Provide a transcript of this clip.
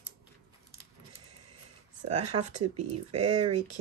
So I have to be very